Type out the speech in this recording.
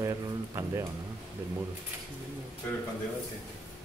Ver el pandeo, ¿no? Del muro. Pero el pandeo de qué?